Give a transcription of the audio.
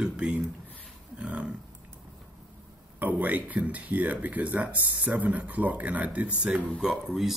Have been awakened here, because that's 7 o'clock, and I did say we've got reason.